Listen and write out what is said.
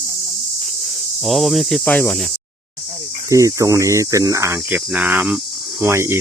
อ๋อบ่มีที่ไปบ่เนี่ย ที่ตรงนี้เป็นอ่างเก็บน้ำห้วยอี